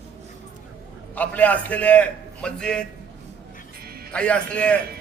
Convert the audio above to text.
आपले असलेले मस्जिद काही असले.